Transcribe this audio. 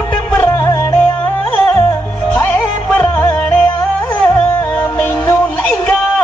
پرانیا، ہائے پرانیا، مینوں لہنگا۔